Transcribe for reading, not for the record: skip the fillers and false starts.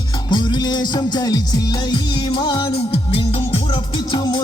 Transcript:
ഒരു ലേശം ചലിച്ചില്ല ഈമാനും, വീണ്ടും ഉറപ്പിച്ചു.